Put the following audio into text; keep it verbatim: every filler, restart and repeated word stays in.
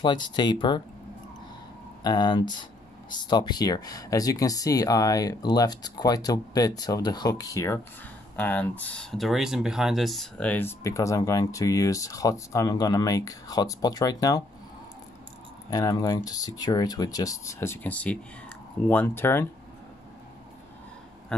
Slight taper and stop here. As you can see, I left quite a bit of the hook here, and the reason behind this is because I'm going to use hot, I'm gonna make hotspot right now, and I'm going to secure it with just, as you can see, one turn. And